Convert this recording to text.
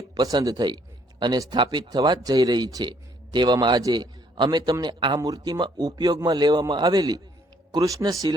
પસંદ થઈ અને સ્થાપિત થવા જઈ રહી છે. તેવામાં આજે અમે તમને આ મૂર્તિમાં ઉપયોગમાં લેવામાં આવેલી કૃષ્ણશિલા.